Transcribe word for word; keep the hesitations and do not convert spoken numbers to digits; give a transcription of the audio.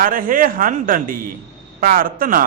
رہے ہن ڈنڈی۔ بھارت نال۔